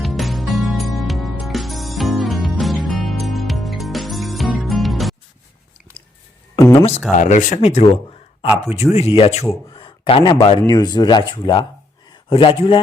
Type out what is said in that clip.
નમસ્કાર દર્શક મિત્રો, આપ જોઈ રહ્યા છો કાનાબાર ન્યૂઝ રાજુલા. રાજુલા.